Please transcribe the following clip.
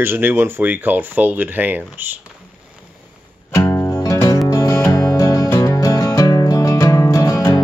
Here's a new one for you called Folded Hands.